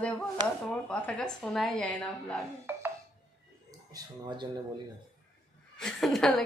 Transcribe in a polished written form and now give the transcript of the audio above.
বলো, তোমার কথাটা শোনাই যায় না ব্লগে। শোনার জন্য বলি না। তাহলে।